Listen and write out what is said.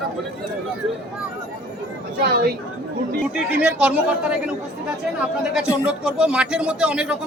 আচ্ছা, ওই দুটি টিমের কর্মকর্তারা এখানে উপস্থিত আছেন, আপনাদের কাছে অনুরোধ করব, মাঠের মধ্যে অনেক রকম।